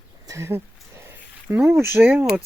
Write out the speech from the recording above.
Ну, вже.